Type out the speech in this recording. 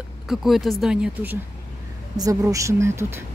Какое-то здание тоже заброшенное тут.